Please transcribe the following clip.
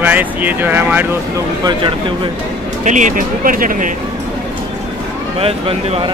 Guys ये जो है हमारे दोस्त लोग ऊपर चढ़ते हुए, चलिए ऊपर चढ़ना है बस वंदे भारत।